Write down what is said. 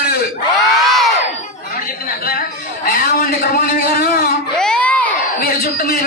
ఏమండి కృపాదేవి గారు, మీరు జుట్టు మీద.